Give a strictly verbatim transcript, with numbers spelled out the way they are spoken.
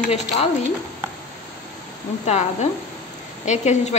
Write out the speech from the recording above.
Já está ali, untada. É que a gente vai